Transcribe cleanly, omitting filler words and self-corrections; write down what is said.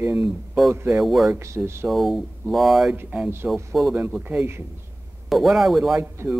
In both their works is so large and so full of implications. But what I would like to